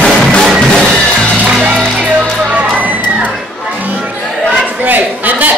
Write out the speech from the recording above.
That's great. And that.